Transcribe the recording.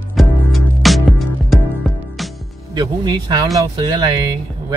เดี๋ยวพรุ่งนี้เช้าเราซื้ออะไรแวะ